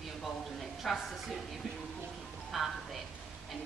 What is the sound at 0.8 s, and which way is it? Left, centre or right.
Speech, centre.